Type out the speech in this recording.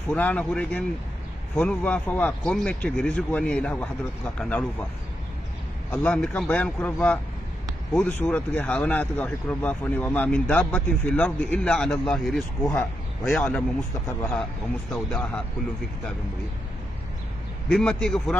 ފުރާނަ ހުރެގެން ފޮނުއްވާފަވާ ކޮންމެ އެއްޗެއްގެ ރިޒުޤު ވަނީ އިލާހުގެ ޙަޟްރަތުގަ ކަނޑައަޅުއްވާފަ. ﷲ މިކަން ބަޔާން ކުރައްވާ ހޫދު ސޫރަތުގެ 6 ވަނަ އާޔަތުގަ ވަޙީ ކުރައްވާފަވަނީ، وما من دابة في الأرض إلا على الله رزقها ويعلم مستقرها ومستودعها كل في كتاب مبين. ބިންމަތީގެ ފުރާނަ